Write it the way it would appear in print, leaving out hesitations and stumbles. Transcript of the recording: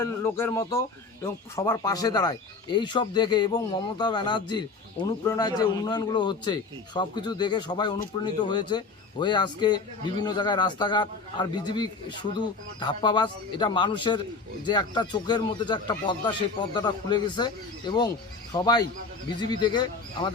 লোকের মতো এবং সবার পাশে দাঁড়ায়। এই সব দেখে এবং মমতা ব্যানার্জির অনুপ্রেরণায় যে উন্নয়নগুলো হচ্ছে সব কিছু দেখে সবাই অনুপ্রাণিত হয়েছে, হয়ে আজকে বিভিন্ন জায়গায় রাস্তাঘাট আর বিজেপি শুধু ধাপ্পাবাজ, এটা মানুষের যে একটা চোখের মধ্যে যে একটা পর্দা, সেই পর্দাটা খুলে গেছে এবং সবাই বিজেপি থেকে আমাদের।